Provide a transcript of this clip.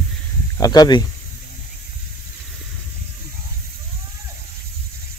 아까비.